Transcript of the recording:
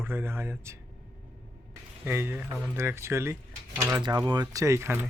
হয়ে দেখা যাচ্ছে। এই যে আমাদের অ্যাকচুয়ালি আমরা যাব হচ্ছে এইখানে।